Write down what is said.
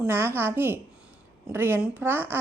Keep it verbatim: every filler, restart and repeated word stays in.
นะคะพี่ เหรียญพระ